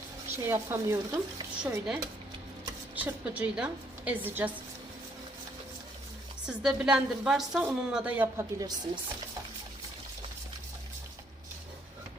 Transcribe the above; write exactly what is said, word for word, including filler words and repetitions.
Şey yapamıyordum. Şöyle çırpıcıyla ezeceğiz. Sizde blender varsa onunla da yapabilirsiniz.